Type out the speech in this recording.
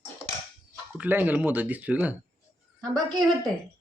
कुठल्या अँगल मोदक दिसतोय का? हा, बाकी होते.